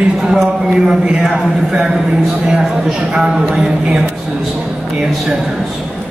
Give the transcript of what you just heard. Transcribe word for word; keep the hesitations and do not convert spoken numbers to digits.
Pleased to welcome you on behalf of the faculty and staff of the Chicagoland campuses and centers.